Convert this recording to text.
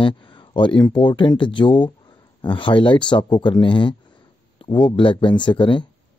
और इम्पोर्टेंट जो हाइलाइट्स आपको करने हैं वो ब्लैक पेन से करें।